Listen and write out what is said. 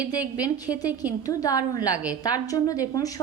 দেখবেন খেতে কিন্তু দারুণ লাগে। তার জন্য দেখুন।